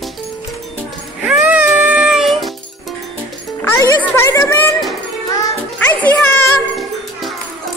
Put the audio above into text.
Hi! Are you Spider-Man? Hi, Siha!